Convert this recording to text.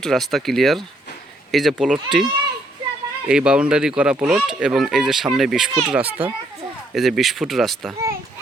রাস্তা ক্লিয়ার। এই যে প্লটটি, এই বাউন্ডারি করা প্লট এবং এই যে সামনে 20 ফুট রাস্তা, এই যে 20 ফুট রাস্তা।